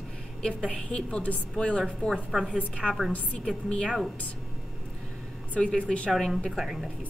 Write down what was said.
If the hateful despoiler forth from his cavern seeketh me out. So he's basically shouting, declaring that he's